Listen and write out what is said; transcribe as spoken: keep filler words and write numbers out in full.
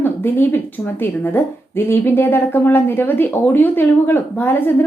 ദിലീപിൽ ചുമത്തിയിരുന്നത്. ദിലീപിന്റേതടക്കമുള്ള നിരവധി ഓഡിയോ തെളിവുകളും ബാലചന്ദ്ര.